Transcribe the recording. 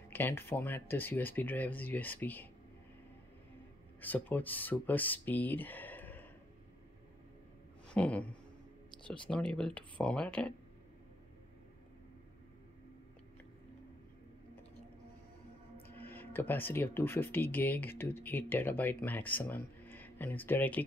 Can't format this USB drive as USB. Supports SuperSpeed. So it's not able to format it. Capacity of 250 gig to 8 terabyte maximum, and it's directly